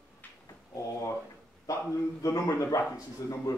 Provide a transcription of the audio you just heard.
Or that the number in the brackets is the number of